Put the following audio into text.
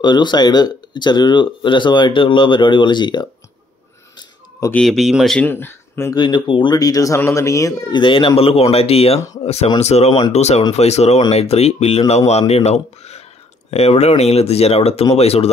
ഒരു സൈഡ് ചെറിയൊരു രസമായിട്ടുള്ള പരിപാടി പോലെ ചെയ്യാം. ഓക്കെ, അപ്പോൾ ഈ മെഷീൻ നിങ്ങൾക്ക് ഇതിന്റെ കൂടുതൽ ഡീറ്റെയിൽസ് അറിയണമെന്നുണ്ടെങ്കിൽ ഇതേ നമ്പറിൽ കോൺടാക്റ്റ് ചെയ്യുക. 7012750183. ബില്ലുണ്ടാവും, വാറണ്ടി ഉണ്ടാവും. എവിടെ വേണമെങ്കിലും എത്തിച്ചേരാം. അവിടെ എത്തുമ്പോൾ പൈസ കൊടുത്താൽ.